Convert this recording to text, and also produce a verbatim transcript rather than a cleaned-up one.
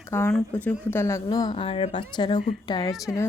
কারণ প্রচুর ক্ষুধা লাগলো আর বাচ্চারাও খুব টায়ার্ড ছিল।